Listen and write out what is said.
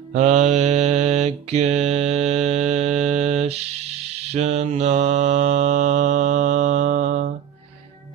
Hare Krishna.